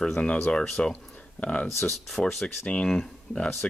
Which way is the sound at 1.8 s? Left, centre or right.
Centre.